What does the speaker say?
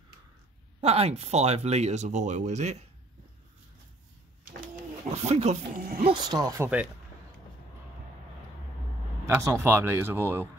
That ain't 5 litres of oil, is it? I think I've lost half of it. That's not 5 litres of oil.